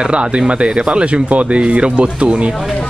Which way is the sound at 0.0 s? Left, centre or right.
Right.